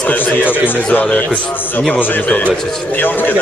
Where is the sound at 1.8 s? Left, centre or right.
Left.